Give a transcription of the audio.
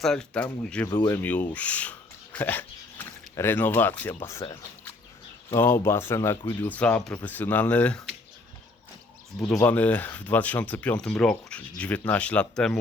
Tam, gdzie byłem już. Renowacja basenu. No, basen Aquiliusa profesjonalny. Zbudowany w 2005 roku, czyli 19 lat temu.